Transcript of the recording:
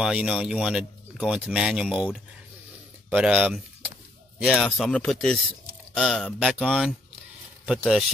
While you know you want to go into manual mode. But yeah, so I'm gonna put this back on, put the